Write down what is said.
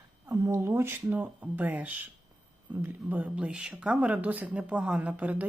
Молочно-беж ближче. Камера досить непогано передає.